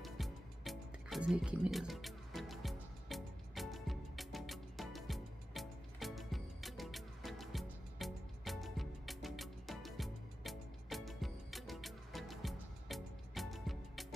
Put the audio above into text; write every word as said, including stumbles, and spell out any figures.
Tem que fazer aqui mesmo.